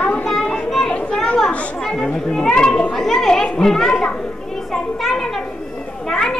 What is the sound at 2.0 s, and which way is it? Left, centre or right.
A child's voice, centre.